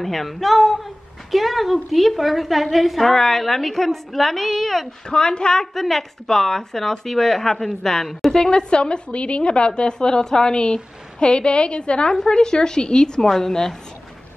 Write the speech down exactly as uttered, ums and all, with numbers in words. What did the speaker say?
Him. No, I can't go deeper. That is All right, let me let me contact the next boss and I'll see what happens then. The thing that's so misleading about this little tiny hay bag is that I'm pretty sure she eats more than this.